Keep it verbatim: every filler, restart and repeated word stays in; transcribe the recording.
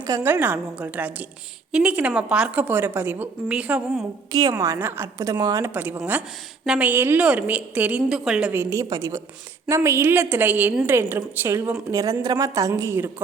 வணக்கங்கள். நான் உங்கள் ராஜி. இன்றைக்கி நம்ம பார்க்க போகிற பதிவு மிகவும் முக்கியமான அற்புதமான பதிவுங்க. நம்ம எல்லோருமே தெரிந்து கொள்ள வேண்டிய பதிவு. நம்ம இல்லத்தில் என்றென்றும் செல்வம் நிரந்தரமாக தங்கி இருக்கும்.